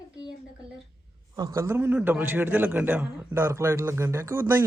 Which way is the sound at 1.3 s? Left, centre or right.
Centre.